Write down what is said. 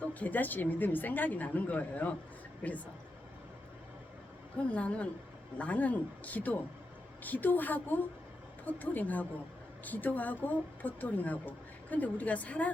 또 겨자씨의 믿음이 생각이 나는 거예요. 그래서 그럼 나는 기도하고 포토링하고 기도하고 포토링하고. 근데 우리가 살아.